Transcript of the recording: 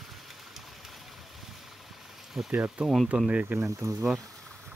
O'tyapti, 10 tonnaga klientimiz bor.